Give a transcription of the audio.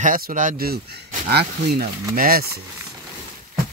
That's what I do. I clean up messes.